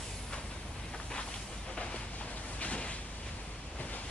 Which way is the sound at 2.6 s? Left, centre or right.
Left.